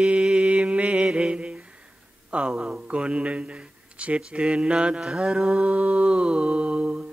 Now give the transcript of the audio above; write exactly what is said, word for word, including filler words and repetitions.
मेरे अवगुण चित न धरो।